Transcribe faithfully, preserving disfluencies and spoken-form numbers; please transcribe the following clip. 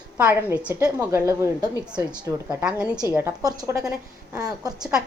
പഴം വെച്ചിട്ട് മുകളിൽ വീണ്ടും മിക്സ് ഒഴിച്ചിട്ട് കൊടുക്കുക കേട്ടോ. അങ്ങനെ ചെയ്യാം കേട്ടോ. അപ്പോൾ കുറച്ചുകൂടെ അങ്ങനെ കുറച്ച്.